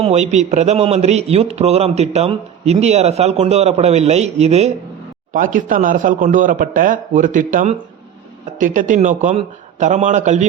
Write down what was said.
PMYP பிரதம மந்திரி youth program திட்டம் இந்திய அரசால் கொண்டு வரப்படவில்லை. இது பாகிஸ்தான் அரசால் கொண்டு வரப்பட்ட ஒரு திட்டம். அத்திட்டத்தின் நோக்கம் தரமான கல்வி.